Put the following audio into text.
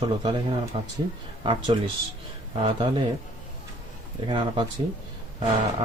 16, তাহলে এখানে আমরা পাচ্ছি 48। তাহলে এখানে আমরা পাচ্ছি।